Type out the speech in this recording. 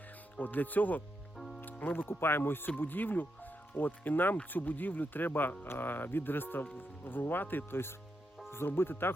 От для цього ми викупаємо ось цю будівлю. От, і нам цю будівлю треба відреставрувати, тобто зробити так,